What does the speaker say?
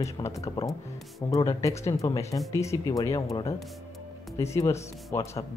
பண்ணதுக்கப்புறம் உங்களோட text information TCP வழியாக உங்களோட ரிசீவர்ஸ் வாட்ஸ்அப்.